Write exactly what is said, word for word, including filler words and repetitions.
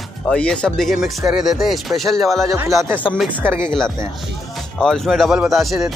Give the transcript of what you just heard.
और ये सब देखिए मिक्स करके देते हैं। स्पेशल वाला जब खिलाते हैं सब मिक्स करके खिलाते हैं। और इसमें डबल बताशे देते।